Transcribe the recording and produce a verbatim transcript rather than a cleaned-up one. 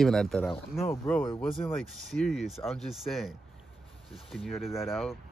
Even edit that out. No, bro, it wasn't like serious. I'm just saying. Just can you edit that out?